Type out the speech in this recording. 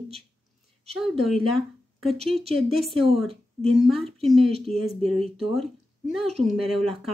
Și al doilea, că cei ce deseori din mari primejdii ies biruitori, n-ajung mereu la